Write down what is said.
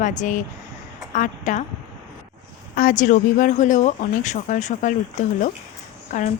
বাজে 8টা। আজ রবিবার হলেও অনেক সকাল সকাল উঠতে হলো, কারণ।